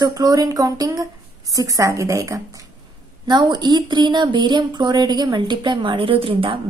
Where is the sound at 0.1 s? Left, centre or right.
Right.